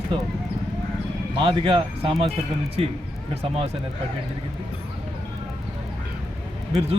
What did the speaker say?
మాదిగ సామాజిక వర్గం నుంచి ఇక్కడ సమావేశాన్ని ఏర్పాటు చేయడం జరిగింది. మీరు.